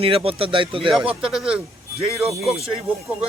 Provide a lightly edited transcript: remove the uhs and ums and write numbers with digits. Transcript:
নিরাপত্তার দায়িত্ব দেওয়া হয়েছে। নিরাপত্তাটা তো যেই রক্ষক সেই ভক্ষক।